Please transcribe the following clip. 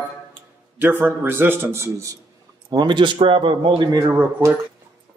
Different resistances. Now let me just grab a multimeter real quick.